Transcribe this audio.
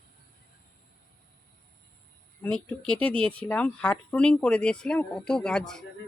আমি একটু কেটে দিয়েছিলাম, হার্ড প্রুনিং করে দিয়েছিলাম, কত গাছ।